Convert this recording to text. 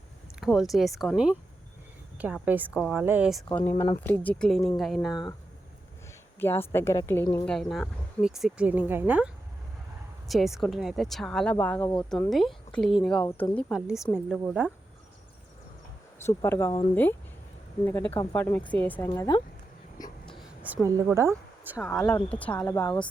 Holes వేసుకొని cap వేసుకోవాలి. వేసుకొని మనం ఫ్రిడ్జ్ క్లీనింగ్ అయినా, గ్యాస్ దగ్గర క్లీనింగ్ అయినా, మిక్సీ క్లీనింగ్ అయినా చేసుకుంటేనైతే చాలా బాగా పోతుంది, క్లీన్గా అవుతుంది. మళ్ళీ స్మెల్ కూడా సూపర్గా ఉంది. ఎందుకంటే కంఫర్ట్ మిక్సీ వేసాం కదా, స్మెల్ కూడా చాలా అంటే చాలా బాగా వస్తుంది.